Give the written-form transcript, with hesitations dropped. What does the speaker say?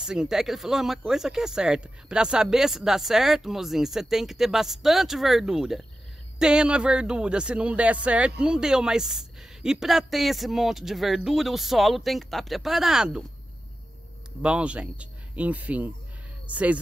Assim, até que ele falou uma coisa que é certa. Para saber se dá certo, mozinho, você tem que ter bastante verdura. Tendo a verdura, se não der certo, não deu, mas... E para ter esse monte de verdura, o solo tem que estar preparado. Bom, gente, enfim, vocês